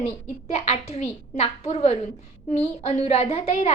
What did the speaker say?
इयत्ता आठवी, नागपूरवरून मी अनुराधाताई.